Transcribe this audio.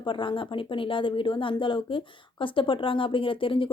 படுறாங்க. பணிப்பெண் இல்லாத வீடு வந்து அந்த அளவுக்கு கஷ்டப்படுறாங்க அப்படிங்கிற தெரிஞ்சு.